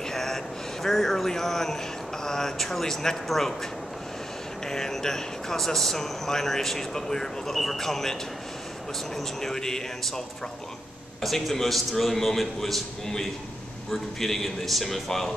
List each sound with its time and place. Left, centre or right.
0.1 s a sound: centre
0.8 s speech: centre
4.6 s a man's voice: centre